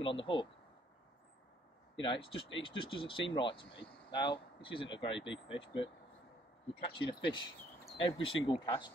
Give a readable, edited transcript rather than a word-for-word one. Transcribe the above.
On the hook. You know, it just doesn't seem right to me. Now, this isn't a very big fish, but we're catching a fish every single cast.